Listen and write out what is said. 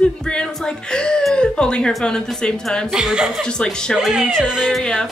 And Brianna was like holding her phone at the same time, so we're both just like showing each other. Yeah,